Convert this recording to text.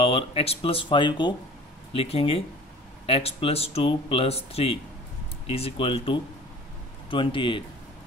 Power x plus 5 को लिखेंगे x plus 2 plus 3 is equal to 28।